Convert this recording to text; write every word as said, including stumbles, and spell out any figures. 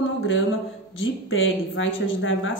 Cronograma de pele, vai te ajudar bastante.